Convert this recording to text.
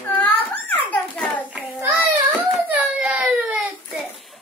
Aa, buna da Ay, helvetti.